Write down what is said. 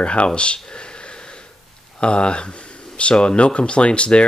House. So no complaints there.